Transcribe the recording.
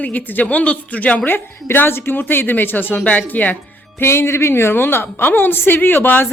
Getireceğim. Onu da tutturacağım buraya. Birazcık yumurta yedirmeye çalışalım. Belki yer. Peyniri bilmiyorum. Onu, ama onu seviyor bazen.